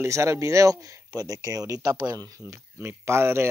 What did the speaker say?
Realizar el video, pues de que ahorita pues mi padre.